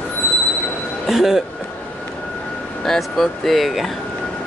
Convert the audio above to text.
Nice botteghe.